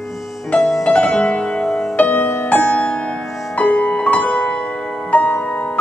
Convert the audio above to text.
(no speech)